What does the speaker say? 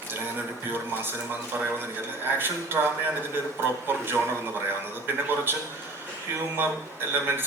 ഇതിനങ്ങനെ ഒരു pure mass cinema എന്ന് പറയാമെന്ന് എനിക്കറിയില്ല. ആക്ഷൻ ഡ്രാമയാണ് ഇതിന്റെ ഒരു പ്രോപ്പർ ജോണർ എന്ന് പറയാവുന്നത്. പിന്നെ കുറച്ച് ഹ്യൂമർ എലമെന്റ്സ്.